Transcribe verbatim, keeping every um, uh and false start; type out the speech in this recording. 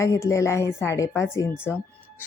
घेतलेला आहे साडेपाच इंच.